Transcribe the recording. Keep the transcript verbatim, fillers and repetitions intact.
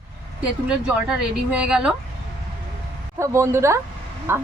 তেঁতুলের জলটা রেডি হয়ে গেল। তো বন্ধুরা।